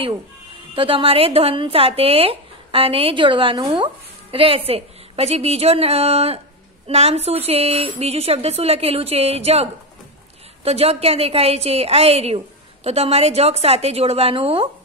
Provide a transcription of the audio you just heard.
તો તમારે ધન સાથે આને જોડવાનું રહેશે. પછી બીજો નામ શું છે? બીજું શબ્દ શું લખેલું છે? જગ. તો જગ ક્યાં દેખાય છે? આ રહ્યું. તો તમારે જગ સાથે જોડવાનું.